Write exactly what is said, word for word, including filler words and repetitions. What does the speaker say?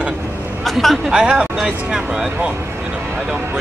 I have nice camera at home. You know, I don't bring.